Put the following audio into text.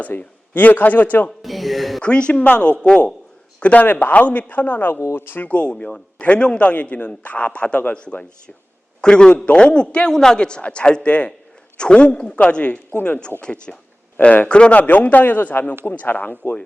이해 가시겠죠? 네. 근심만 없고 그 다음에 마음이 편안하고 즐거우면 대명당의 기는 다 받아갈 수가 있죠. 그리고 너무 개운하게 잘 때 좋은 꿈까지 꾸면 좋겠죠. 예, 그러나 명당에서 자면 꿈 잘 안 꿔요.